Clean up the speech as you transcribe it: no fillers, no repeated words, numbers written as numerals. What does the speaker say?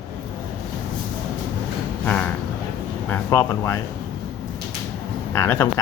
นะครอบมันไว้ และทำการ